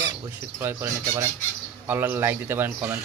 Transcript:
অবশ্যই ক্রয় করে নিতে পারেন। ভালো লাগলে লাইক দিতে পারেন, কমেন্ট।